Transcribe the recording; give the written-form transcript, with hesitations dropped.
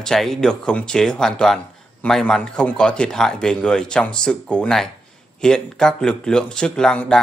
Cháy được khống chế hoàn toàn, may mắn không có thiệt hại về người trong sự cố này. Hiện các lực lượng chức năng đang.